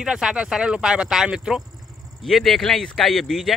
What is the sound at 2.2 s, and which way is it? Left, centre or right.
Speech, centre.